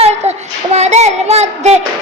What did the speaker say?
তোমাদের মধ্যে।